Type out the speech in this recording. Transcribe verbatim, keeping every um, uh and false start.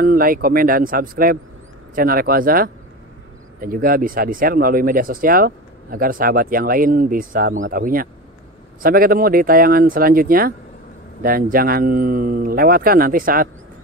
Like, komen, dan subscribe channel Eko Aza. Dan juga bisa di-share melalui media sosial agar sahabat yang lain bisa mengetahuinya. Sampai ketemu di tayangan selanjutnya. Dan jangan lewatkan nanti saat